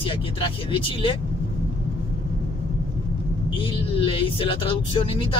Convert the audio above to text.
Que traje de Chile y le hice la traducción en italiano.